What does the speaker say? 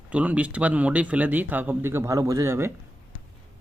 চলুন বৃষ্টিপাত মোডেই ফেলে দিই, তাহলে সব দিকে ভালো বোঝা যাবে।